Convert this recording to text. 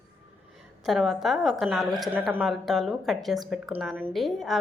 తర్వాత ఒక 4 చిన్న టమాటాలు కట్ చేసి పెట్టుకున్నానండి.